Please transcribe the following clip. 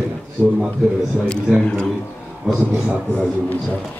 स्वर मात्रै हो, यसलाई डिजाइन गर्ने वसन्त सापकोटाजी हुनुहुन्छ।